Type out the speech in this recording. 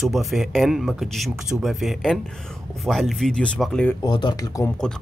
مكتوبة فيه N، ما كتجيش مكتوبة فيه N. وفي واحد الفيديو سبق لي وهضرت لكم قلت.